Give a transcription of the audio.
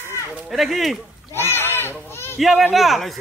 এটা কি? কি হবে এটা?